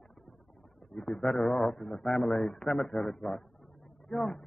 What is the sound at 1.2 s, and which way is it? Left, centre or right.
Speech, centre.